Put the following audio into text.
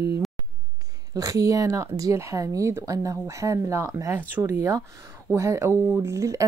الخيانة ديال حميد وانه حامله معاه توريه.